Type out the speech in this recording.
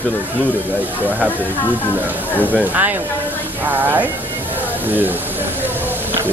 Feel included, right? So I have to include you now. You know what I'm saying? I am. Alright. Yeah.